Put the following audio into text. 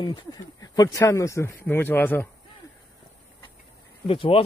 벅찬 웃음. 너무 좋아서. 근데 좋아서.